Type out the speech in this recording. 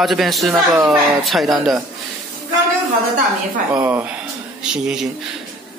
这边是那个菜单的。刚刚好的大米饭。哦，行行行。